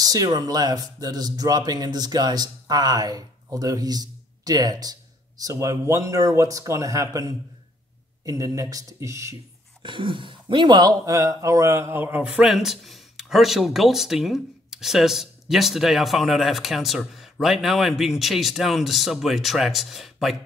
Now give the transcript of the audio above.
Serum left that is dropping in this guy's eye, although he's dead. So I wonder what's going to happen in the next issue. Meanwhile, our friend Herschel Goldstein says, yesterday I found out I have cancer. Right now I'm being chased down the subway tracks by